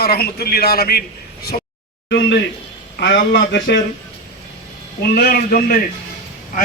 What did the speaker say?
রহমতুল্লিল আলামিন জন্যে আয় আল্লাহ, দেশের উন্নয়নের জন্যে।